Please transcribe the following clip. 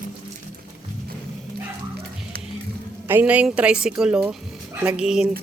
Ay na yung tricycle oh. Naghihintay.